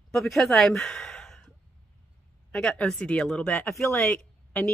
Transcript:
But because I got OCD a little bit, I feel like I